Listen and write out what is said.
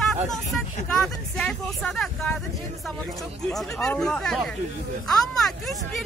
Qadın olsa, qadın zəif olsa da, qadın eyni zamanda çox güclü bir qüvvədir. Amma güc.